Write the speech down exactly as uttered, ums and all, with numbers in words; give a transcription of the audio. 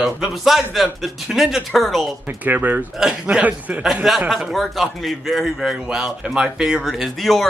But besides them, the Ninja Turtles. Care Bears. Yes, and that has worked on me very, very well. And my favorite is the orange.